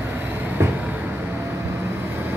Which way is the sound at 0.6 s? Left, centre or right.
Right.